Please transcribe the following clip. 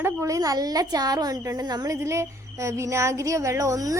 നമ്മുടെ പുളി നല്ല ചാറ് വന്നിട്ടുണ്ട്. നമ്മളിതിൽ വിനാഗിരിയോ വെള്ളം ഒന്നും.